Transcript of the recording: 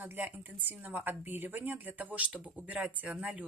Для интенсивного отбеливания, для того, чтобы убирать налет.